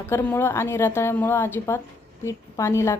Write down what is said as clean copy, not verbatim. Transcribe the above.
साखरमुळं आणि रताळ्यामुळं अजिबात पीठ पाणी.